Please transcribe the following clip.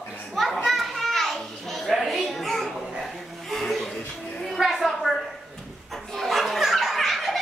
What the heck? Ready? Grasshopper.